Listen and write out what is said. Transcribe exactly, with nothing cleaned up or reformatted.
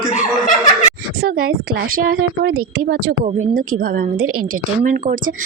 So guys, ক্লাসে আসার পরে দেখতেই পাচ্ছ গোবিন্দ কীভাবে আমাদের এন্টারটেনমেন্ট করছে।